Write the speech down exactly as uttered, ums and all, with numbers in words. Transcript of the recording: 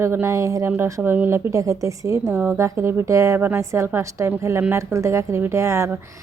নাই হেরে আমরা সবাই মিলে পিঠা খাইতেছি। তো গাখিরের পিঠা বানাইছি, আর ফার্স্ট টাইম খাইলাম নারকেল দিয়ে গাখিরের পিঠা। আর।